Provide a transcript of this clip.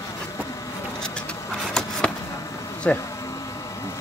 Sì.